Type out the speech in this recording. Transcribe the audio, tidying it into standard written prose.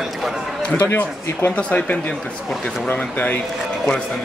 Tijuana. Antonio, ¿y cuántas hay pendientes? Porque seguramente hay cuáles están.